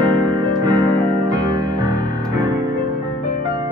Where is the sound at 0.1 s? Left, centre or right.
Centre.